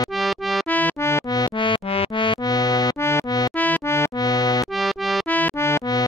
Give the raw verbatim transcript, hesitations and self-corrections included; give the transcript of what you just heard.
(no speech)